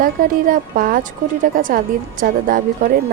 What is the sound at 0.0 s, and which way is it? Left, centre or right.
Speech, right.